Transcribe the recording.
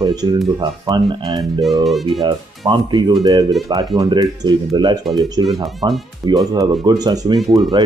For your children to have fun, and we have palm trees over there with a patio under it, so you can relax while your children have fun. We also have a good sized swimming pool right.